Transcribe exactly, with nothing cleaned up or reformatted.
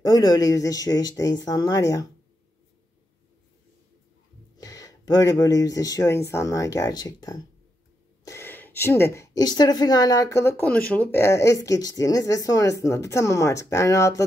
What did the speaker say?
Öyle öyle yüzleşiyor işte insanlar ya. Böyle böyle yüzleşiyor insanlar gerçekten. Şimdi iş tarafıyla alakalı konuşulup es geçtiğiniz ve sonrasında da tamam artık ben rahatladım.